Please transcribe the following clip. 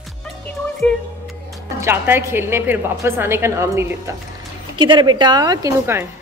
जाता है खेलने, फिर वापस आने का नाम नहीं लेता। किधर है बेटा? किनू कहाँ है?